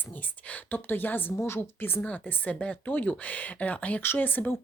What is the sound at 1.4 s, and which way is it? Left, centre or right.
Speech, left.